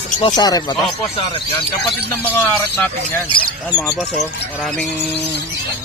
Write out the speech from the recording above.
Boss, RF ba to? Opo, sa RF yan. Kapatid ng mga RF natin yan. Ayan mga boss, oh. Maraming